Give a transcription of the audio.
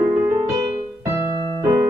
(no speech)